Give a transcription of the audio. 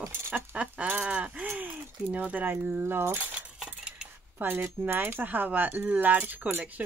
You know that I love palette knives. I have a large collection.